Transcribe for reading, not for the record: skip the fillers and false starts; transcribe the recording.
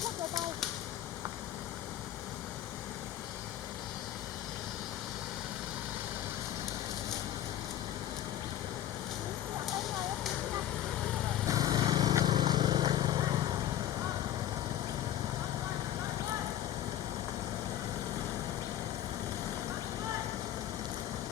พูดเบาๆ